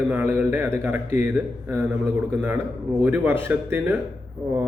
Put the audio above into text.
ആളുകളുടെ അത് കറക്റ്റ് ചെയ്ത് നമ്മൾ കൊടുക്കുന്നതാണ്. ഒരു വർഷത്തിന്.